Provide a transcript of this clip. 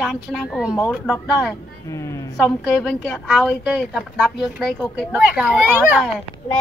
ចានឆ្នាំងក៏ប្រមូលដុតដែរ សុំគេវិញគេអត់ឲ្យទេ តែប្រដាប់យើងដេកក៏គេដុតចោលអស់ដែរ។